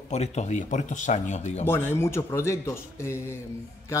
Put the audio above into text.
Por estos días, por estos años, digamos? Bueno, hay muchos proyectos. Cada